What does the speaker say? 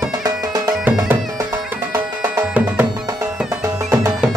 (no speech)